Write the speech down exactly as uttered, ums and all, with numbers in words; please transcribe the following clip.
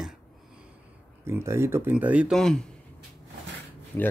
Pintadito, pintadito. Ya.